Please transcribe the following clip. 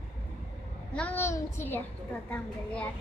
Но мне не интересно, что там говорят.